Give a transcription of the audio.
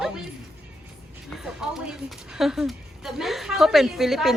Always, so always the เขาเป็นฟิลิปปิน